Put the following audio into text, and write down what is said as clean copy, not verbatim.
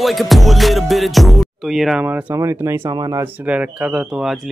तो ये रहा हमारा सामान, इतना ही सामान आज रह रखा था तो आज।